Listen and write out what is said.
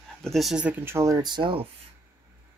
But this is the controller itself.